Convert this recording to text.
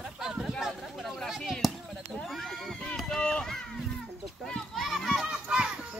Para atrás, para atrás, para atrás. Brasil. Listo.